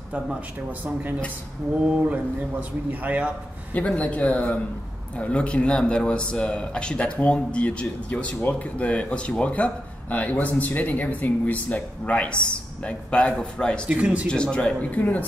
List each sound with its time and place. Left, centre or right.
0.1 s speech: centre
3.7 s speech: centre
13.8 s speech: centre
14.3 s speech: centre